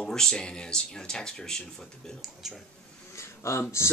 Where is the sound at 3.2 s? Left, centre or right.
Left.